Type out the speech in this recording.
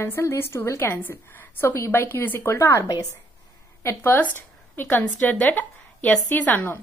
Cancel, these two will cancel. So P by Q is equal to R by S. At first we consider that S is unknown.